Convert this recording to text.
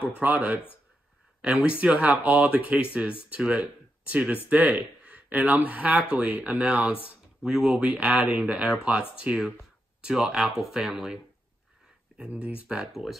Products, and we still have all the cases to it to this day. And I'm happily announce we will be adding the AirPods 2 to our Apple family. And these bad boys.